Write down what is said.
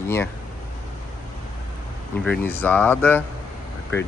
Invernizada. Vai perder.